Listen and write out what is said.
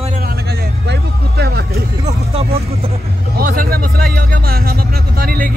भाई वो कुत्ता है वाकई, वो कुत्ता बहुत कुत्ता है। और असल में मसला ये हो गया, हम अपना कुत्ता नहीं लेके।